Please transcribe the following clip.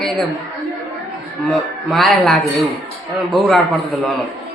મારે લાગે એવું, બહુ રાડ પડતો હતો નાનો.